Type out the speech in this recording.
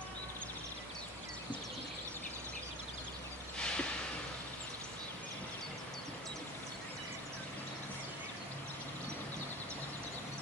(no speech)